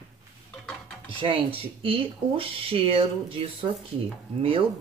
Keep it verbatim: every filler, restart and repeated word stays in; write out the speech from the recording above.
Gente, e o cheiro disso aqui? Meu